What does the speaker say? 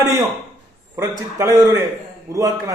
புரட்சி தலைவருடைய உருவாக்கின.